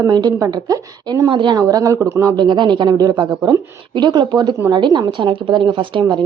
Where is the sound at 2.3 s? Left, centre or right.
Right.